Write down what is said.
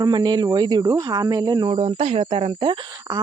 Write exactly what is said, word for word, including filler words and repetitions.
ಮನೇಲಿ ಒಯ್ದಿಡು, ಆಮೇಲೆ ನೋಡು ಅಂತ ಹೇಳ್ತಾರಂತೆ.